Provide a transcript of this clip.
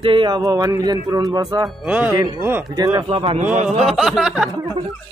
चाहिँ अब 1 मिलियन पुऱ्याउनु पर्छ। हिटेन र फ्लप हान्नुपर्छ।